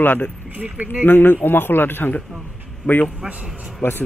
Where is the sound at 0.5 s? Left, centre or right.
Right.